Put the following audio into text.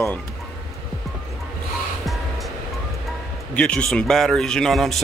Get you some batteries, you know what I'm saying?